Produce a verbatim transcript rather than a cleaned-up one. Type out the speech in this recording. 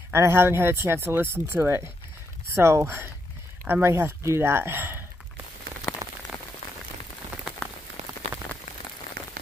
And I haven't had a chance to listen to it. So I might have to do that.